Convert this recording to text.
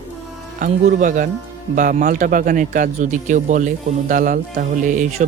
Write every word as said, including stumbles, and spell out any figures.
আঙ্গুর বাগান বা মালটা বাগানের কাজ যদি কেউ বলে কোনো দালাল, তাহলে এইসব।